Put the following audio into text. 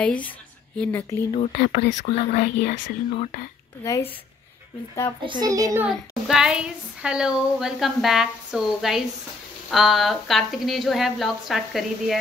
Guys ये नकली note है पर इसको लग रहा है कि ये असली नोट है। तो गाइस मिलता है आपको थोड़ी देर में। Guys hello, welcome back. So guys Kartik ने जो है ब्लॉग स्टार्ट कर ही दिया।